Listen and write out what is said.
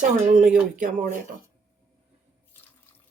വെള്ളമാണ് ഈ ഒഴിക്കാൻ പോണേ കേട്ടോ.